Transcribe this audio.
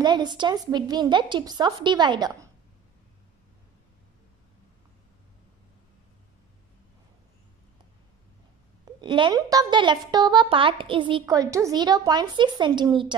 The distance between the tips of divider. Length of the leftover part is equal to 0.6 cm.